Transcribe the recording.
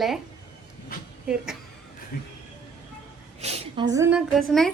अजून नकोच नाही.